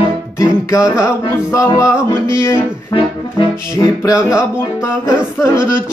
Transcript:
Din cauza la mânie și prea multă sărăcie.